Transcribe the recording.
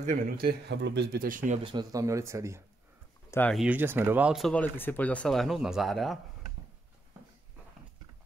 2 minuty a bylo by zbytečný, aby jsme to tam měli celý. Tak, jíždě jsme doválcovali, ty si pojď zase lehnout na záda.